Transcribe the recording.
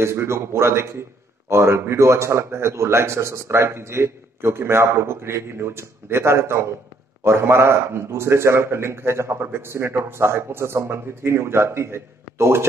इस वीडियो को पूरा देखिए और वीडियो अच्छा लगता है तो like share subscribe कीजिए, क्योंकि मैं आप लोगों के लिए ही न्यूज देता रहता हूं। और हमारा दूसरे चैनल का लिंक है जहां पर वैक्सीनेटर और सहायकों से संबंधित ही न्यूज आती है, तो उस।